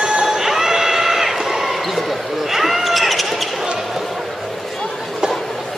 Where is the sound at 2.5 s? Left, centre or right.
Centre.